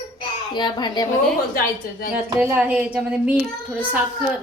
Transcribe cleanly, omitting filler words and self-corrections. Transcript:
या भांड्यामध्ये हो, जायचं जायचं. घातलेलं आहे. याच्यामध्ये मीठ, थोडं साखर.